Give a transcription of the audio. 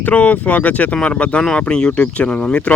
મિત્રો, સ્વાગત છે તમારા બધાનું આપણી યુટ્યુબ ચેનલમાં. મિત્રો.